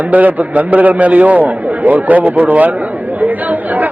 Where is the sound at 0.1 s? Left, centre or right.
Right.